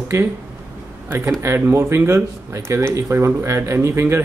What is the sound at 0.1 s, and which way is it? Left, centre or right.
A man's voice, right.